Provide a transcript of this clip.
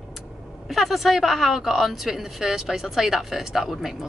In fact, I'll tell you about how I got onto it in the first place. I'll tell you that first, that would make more